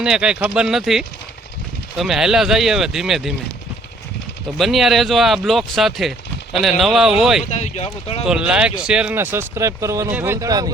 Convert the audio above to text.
ને કઈ ખબર નથી. તમે હેલા જઈએ હવે ધીમે ધીમે. તો બન્યા રહેજો આ બ્લોગ સાથે અને નવા હોય તો લાઈક, શેર અને સબસ્ક્રાઇબ કરવાનું ભૂલતા નહીં.